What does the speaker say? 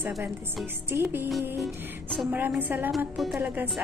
76 TV. So maraming salamat po talaga sa